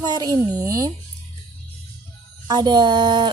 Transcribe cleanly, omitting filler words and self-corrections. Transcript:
Ini ada.